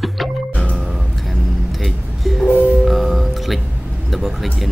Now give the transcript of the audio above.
Can take click, double click in.